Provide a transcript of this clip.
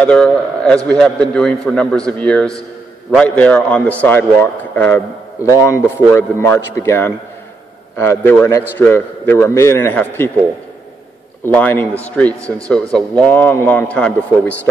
As we have been doing for numbers of years, right there on the sidewalk, long before the march began, there were 1.5 million people lining the streets, and so it was a long, long time before we started.